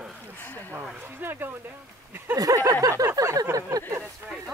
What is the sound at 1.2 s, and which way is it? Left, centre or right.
Speech, right.